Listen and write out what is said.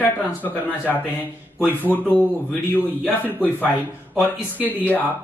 transfer करना चाहते हैं, कोई फोटो, वीडियो या फिर कोई फाइल, और इसके लिए आप